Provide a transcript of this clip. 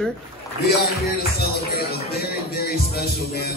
We are here to celebrate a very, very special man.